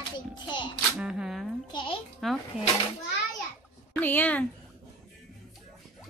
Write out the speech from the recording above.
Okay. Okay? Okay. Ano yan?